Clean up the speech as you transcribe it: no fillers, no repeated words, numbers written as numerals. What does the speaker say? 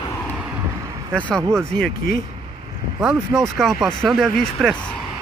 Essa ruazinha aqui, lá no final os carros passando, é a Via Expressa.